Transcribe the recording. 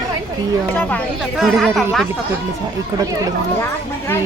की थोडे जरी इकडले तिकडले इकडं तिकडं झालं की.